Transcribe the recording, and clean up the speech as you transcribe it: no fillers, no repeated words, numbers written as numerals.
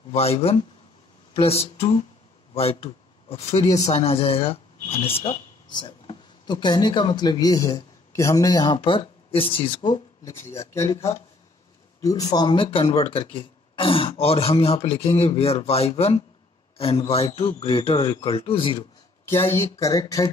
y1 plus 2 y2 और फिर ये साइन आ जाएगा माइनस का 7। तो कहने का मतलब ये है कि हमने यहाँ पर इस चीज़ को लिख लिया। क्या लिखा? ड्यूल फॉर्म में कन्वर्ट करके, और हम यहाँ पर लिखेंगे where y1 and y2 greater or equal to 0। क्या ये करेक्ट है?